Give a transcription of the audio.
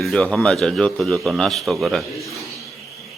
જો સમાચાર જોતો જોતો નાસ્તો કરે.